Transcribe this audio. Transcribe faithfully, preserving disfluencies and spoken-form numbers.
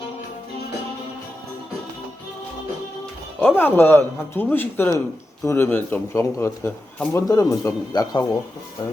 음악은 한 두 번씩 들으, 들으면 좀 좋은 것 같아요. 한 번 들으면 좀 약하고.